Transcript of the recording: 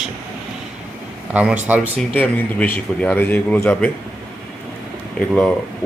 আমার সার্ভিসিংটাই আমি কিন্তু বেশি করি। আর এই যে এগুলো যাবে, এগুলো।